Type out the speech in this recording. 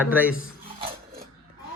Rice.